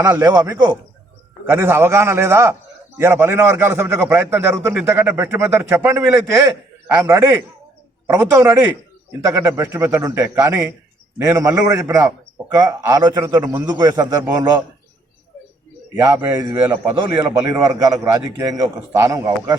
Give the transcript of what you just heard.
లేవా మీకు? కనీసం అవగాహన లేదా? ఇలా బలహీన వర్గాల సంబంధించి ఒక ప్రయత్నం జరుగుతుంది. ఇంతకంటే బెస్ట్ మెథడ్ చెప్పండి వీలైతే. I'm ready, ప్రభుత్వం రెడీ, ఇంతకంటే బెస్ట్ మెథడ్ ఉంటే. కానీ నేను మళ్ళీ కూడా చెప్పిన ఒక ఆలోచనతో ముందుకు పోయే సందర్భంలో 55,000 పదవులు ఇలా బలహీన వర్గాలకు రాజకీయంగా ఒక స్థానం, అవకాశం.